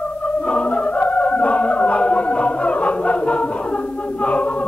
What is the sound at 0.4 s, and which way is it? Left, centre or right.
Music, left.